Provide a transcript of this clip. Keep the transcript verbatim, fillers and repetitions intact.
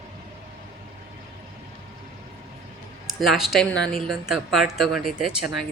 Last time ನಾನು ಇಲ್ಲೊಂದು part ತೊಗೊಂಡಿದ್ದೆ, ಚೆನ್ನಾಗಿ.